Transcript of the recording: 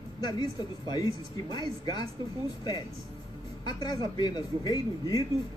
na lista dos países que mais gastam com os pets, atrás apenas do Reino Unido,